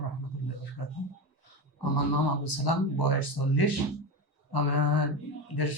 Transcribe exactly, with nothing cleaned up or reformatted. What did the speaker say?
রহমতুল্লাহ বরকাতুহু। আমার নাম আবু সালাম, বয়স চল্লিশ। আমার দেশ।